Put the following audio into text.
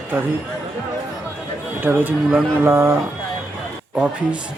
অত্যাধিক। এটা রয়েছে মিলন মেলা অফিস।